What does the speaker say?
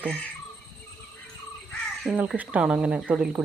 നിങ്ങൾക്കിഷ്ടമാണോ അങ്ങനെ തൊടിയിൽ കൂടി?